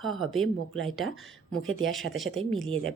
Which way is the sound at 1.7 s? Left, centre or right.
Right.